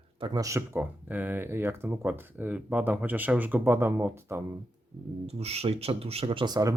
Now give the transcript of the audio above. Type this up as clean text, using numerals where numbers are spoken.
Tak na szybko, jak ten układ badam, chociaż ja już go badam od tam dłuższego czasu, ale